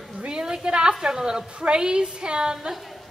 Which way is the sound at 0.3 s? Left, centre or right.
Right.